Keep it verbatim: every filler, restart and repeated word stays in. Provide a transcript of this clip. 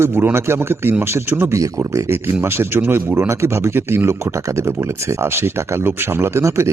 ওই বুড়ো নাকি আমাকে তিন মাসের জন্য বিয়ে করবে। এই তিন মাসের জন্য ওই বুড়ো নাকি ভাবিকে তিন লক্ষ টাকা দেবে বলেছে। আর সেই টাকার লোভ সামলাতে না পেরে।